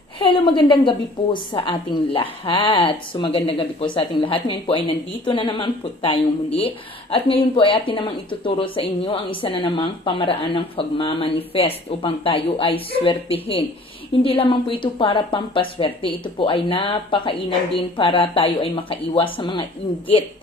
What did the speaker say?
Hello, magandang gabi po sa ating lahat. So magandang gabi po sa ating lahat. Ngayon po ay nandito na naman po tayong muli. At ngayon po ay atin namang ituturo sa inyo ang isa na namang pamaraan ng pagmamanifest upang tayo ay swertihin. Hindi lamang po ito para pampaswerte. Ito po ay napakainam din para tayo ay makaiwas sa mga inggit.